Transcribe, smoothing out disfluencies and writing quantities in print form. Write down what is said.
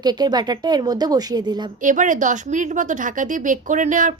কেকের ব্যাটারটা এর মধ্যে বসিয়ে দিলাম। এবারে 10 মিনিট মতো ঢাকা দিয়ে বেক করে নেওয়ার।